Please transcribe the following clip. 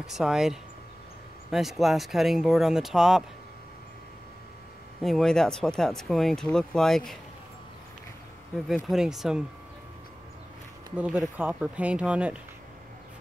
Side. Nice glass cutting board on the top. Anyway, that's what that's going to look like. We've been putting some little bit of copper paint on it.